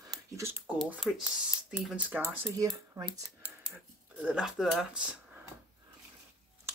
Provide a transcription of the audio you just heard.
You just go for it, Steven Scarcer here, right? And then after that,